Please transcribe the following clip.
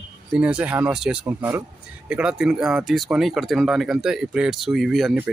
తినేసి hand wash చేసుకుంటున్నారు. ఇక్కడ తీసుకొని ఇక్కడ తినడానికంటే ఈ ప్లేట్స్ ఇవి అన్ని.